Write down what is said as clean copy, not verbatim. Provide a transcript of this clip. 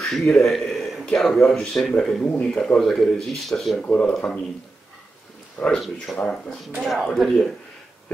Uscire, è chiaro che oggi sembra che l'unica cosa che resista sia ancora la famiglia, però è sbriciolata, cioè, voglio dire.